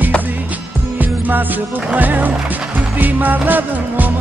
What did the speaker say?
Easy, use my simple plan. You be my loving woman.